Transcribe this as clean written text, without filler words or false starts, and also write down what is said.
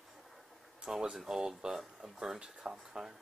Well, it wasn't old, but a burnt cop car.